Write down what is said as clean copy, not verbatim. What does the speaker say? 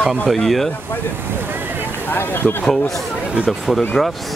Come per year to pose with the photographs.